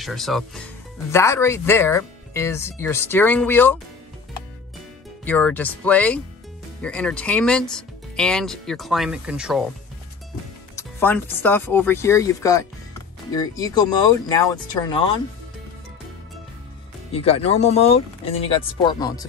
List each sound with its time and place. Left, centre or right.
0.0 s speech: centre
5.2 s speech: centre
10.8 s speech: centre
17.1 s speech: left